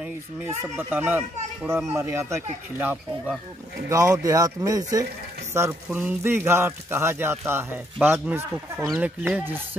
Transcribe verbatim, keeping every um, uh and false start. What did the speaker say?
इसमें ये सब बताना थोड़ा मर्यादा के खिलाफ होगा। गांव देहात में इसे सरफुंदी घाट कहा जाता है। बाद में इसको खोलने के लिए जिससे।